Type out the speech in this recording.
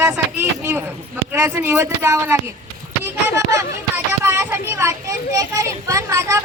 साठी बकऱ्याचं नैवेद्य द्यावं लागेल. ठीक आहे बाबा, मी माझ्या बाळासाठी वाटेल ते करीन, पण माझा.